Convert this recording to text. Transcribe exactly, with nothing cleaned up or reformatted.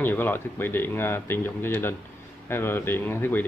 Nhiều cái loại thiết bị điện tiện dụng cho gia đình hay là điện thiết bị.